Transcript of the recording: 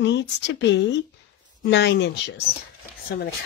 Needs to be 9 inches. So I'm going to